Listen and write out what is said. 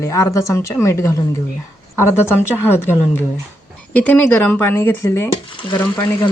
अर्धा चमचा मीठ घालून घेऊया. अर्धा चमचा हळद घालून घेऊया. इथे मी गरम पाणी घेतलेले, गरम पाणी घालून.